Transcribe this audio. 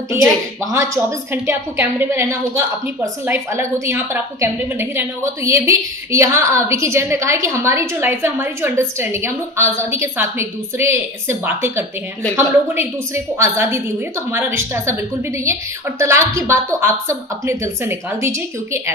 है, वहां 24 घंटे आपको कैमरे में रहना होगा, अपनी पर्सनल लाइफ अलग होती है, यहाँ पर आपको कैमरे में नहीं रहना होगा। तो ये भी यहाँ विकी जैन ने कहा है कि हमारी जो लाइफ है, हमारी जो अंडरस्टैंडिंग है, हम लोग आजादी के साथ में एक दूसरे से बातें करते हैं, हम लोगों ने एक दूसरे को आजादी दी हुई है, तो हमारा रिश्ता ऐसा बिल्कुल भी नहीं है। और तलाक की बात तो आप सब अपने दिल से निकाल दीजिए, क्योंकि।